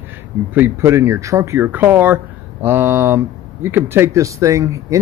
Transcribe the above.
You can put it in your trunk of your car. You can take this thing